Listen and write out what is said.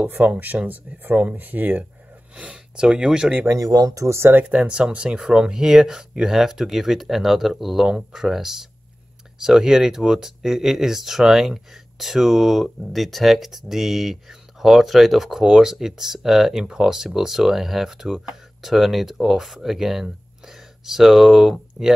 Functions from here. So usually when you want to select then something from here, you have to give it another long press. So here it is trying to detect the heart rate. Of course, it's impossible, so I have to turn it off again.